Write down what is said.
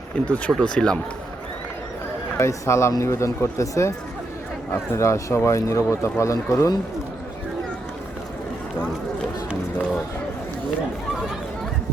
কিন্তু ছোট ছিলাম। সালাম নিবেদন করতেছে, আপনারা সবাই নীরবতা পালন করুন। অত্যন্ত সুন্দর।